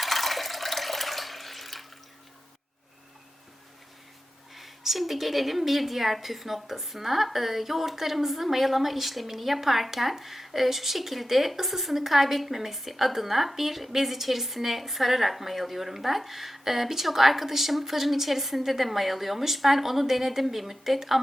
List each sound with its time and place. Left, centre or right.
0.0 s water: centre
4.5 s a woman's voice: centre